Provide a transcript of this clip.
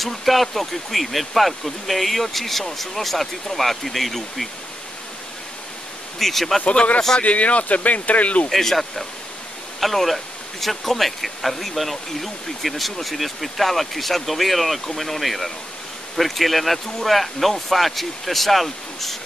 Risultato che qui nel parco di Veio ci sono stati trovati dei lupi. Dice, ma fotografati di notte ben tre lupi. Esattamente. Allora, dice, com'è che arrivano i lupi che nessuno se li aspettava, chissà dove erano e come non erano? Perché la natura non facit saltus.